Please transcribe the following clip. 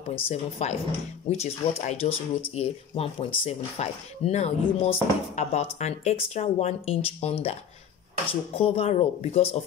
1.75, which is what I just wrote here, 1.75. Now you must leave about an extra 1 inch under to cover up because of